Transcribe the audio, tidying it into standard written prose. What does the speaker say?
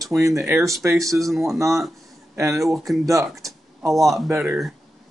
Between the air spaces and whatnot, and it will conduct a lot better.